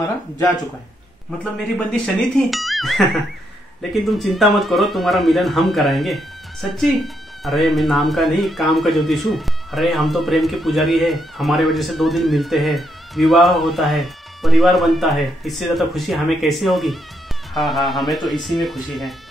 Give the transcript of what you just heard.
जा चुका है। मतलब मेरी बंदी शनि थी। लेकिन तुम चिंता मत करो, तुम्हारा मिलन हम कराएंगे। सच्ची? अरे मैं नाम का नहीं काम का ज्योतिष हूँ। अरे हम तो प्रेम के पुजारी है, हमारे वजह से दो दिल मिलते हैं, विवाह होता है, परिवार बनता है, इससे ज्यादा खुशी हमें कैसे होगी? हाँ हाँ, हमें तो इसी में खुशी है।